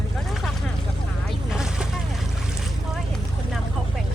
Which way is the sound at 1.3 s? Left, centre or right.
Centre.